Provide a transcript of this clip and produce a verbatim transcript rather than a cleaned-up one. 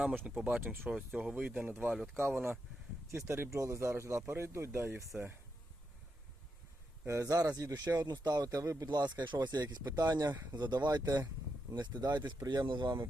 Рамочну, побачимо, що з цього вийде, на два льотка вона. Ці старі бджоли зараз сюди перейдуть, да і все. Е, Зараз їду ще одну ставити. А ви, будь ласка, якщо у вас є якісь питання, задавайте, не стидайтесь, приємно з вами.